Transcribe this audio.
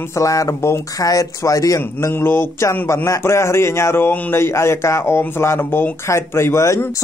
សាលាដំបងខេត្តស្វាយរៀង និងលោកច័ន្ទវណ្ណៈ ព្រះរាជអាជ្ញារងនៃអយ្យការអមសាលាដំបងខេត្តព្រៃវែង។